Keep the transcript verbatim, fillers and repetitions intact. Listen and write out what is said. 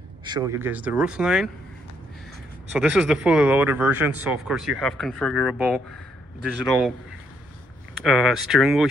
Show you guys the roof line. So this is the fully loaded version. So of course you have configurable digital uh, steering wheel.